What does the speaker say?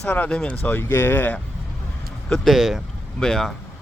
산화되면서 이게 그때 뭐야?